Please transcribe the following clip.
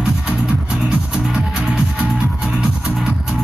(no speech)